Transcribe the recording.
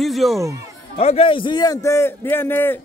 Ok, siguiente viene.